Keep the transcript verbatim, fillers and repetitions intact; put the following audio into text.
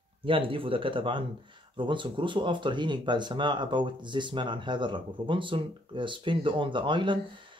يعني ديفو ده كتب عن روبنسون كروسو after hearing، بعد سماع، about this man، عن هذا الرجل. روبنسون spent on the island.